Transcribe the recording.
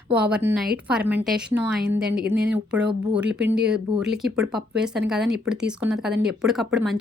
Over night fermentation అయిందండి. నేను ఇప్పుడు బూర్ల పిండి బూర్లకి ఇప్పుడు పప్పు వేసాను కదండి, ఇప్పుడు తీసుకున్నది కదండి. ఎప్పటికప్పుడు మంచి.